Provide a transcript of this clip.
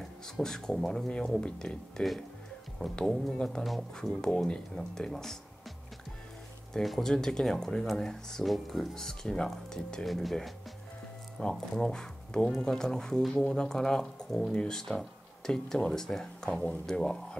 少しこう丸みを帯びていて、このドーム型の風防になっています。で、個人的にはこれがねすごく好きなディテールで、このドーム型の風防だから購入したって言ってもですね過言ではあ